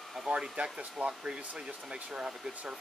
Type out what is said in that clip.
I've already decked this block previously just to make sure I have a good surface.